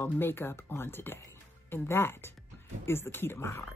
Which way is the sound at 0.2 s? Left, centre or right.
Left.